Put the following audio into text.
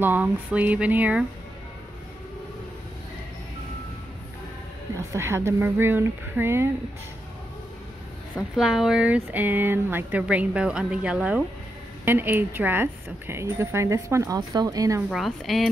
Long sleeve in here. We also have the maroon print, some flowers, and like the rainbow on the yellow. And a dress. Okay, you can find this one also in Ross and